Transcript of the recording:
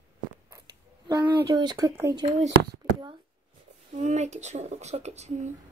What I'm going to do is quickly do is just put you off. I'm going to make it so it looks like it's in.